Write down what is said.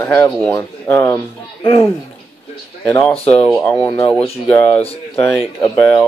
Have one. And also, I want to know what you guys think about.